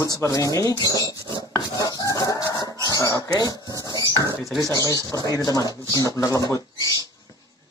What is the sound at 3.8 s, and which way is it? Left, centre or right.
Dishes, left.